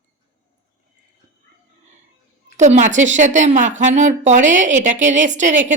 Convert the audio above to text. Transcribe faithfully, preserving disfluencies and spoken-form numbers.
তো মাছের সাথে মাখানোর পরে এটাকে রেস্টে রেখে।